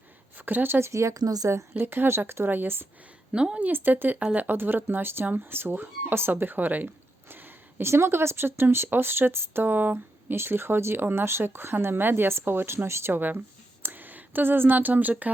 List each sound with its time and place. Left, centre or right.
0.3 s speech: right
0.9 s a woman's voice: right
1.8 s speech: right
3.3 s speech: centre
3.6 s speech: right
7.8 s speech: right
13.8 s speech: right